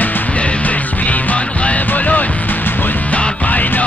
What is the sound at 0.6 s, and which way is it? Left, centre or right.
Music, left.